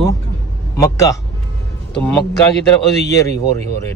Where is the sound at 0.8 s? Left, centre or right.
Centre.